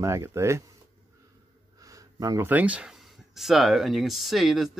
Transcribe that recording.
Maggot there. Mongrel things. So, and you can see there's